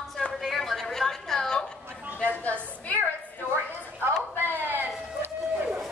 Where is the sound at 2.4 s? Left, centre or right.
Left.